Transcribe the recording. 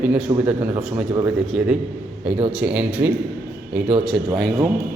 এর সুবিধার জন্য সবসময় যেভাবে দেখিয়ে দিই, এইটা হচ্ছে এন্ট্রি, এইটা হচ্ছে ড্রয়িং রুম।